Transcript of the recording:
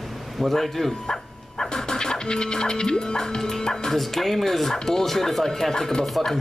What did I do? This game is bullshit if I can't pick up a fucking